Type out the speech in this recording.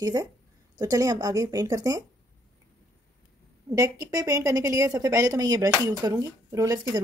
चीज़ है। तो चलें अब आगे पेंट करते हैं। डेक पे पेंट करने के लिए सबसे पहले तो मैं ये ब्रश ही यूज़ करूँगी, रोलर्स की ज़रूरत।